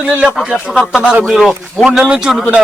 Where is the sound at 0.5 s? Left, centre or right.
Centre.